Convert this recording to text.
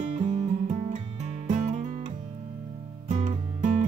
(no speech)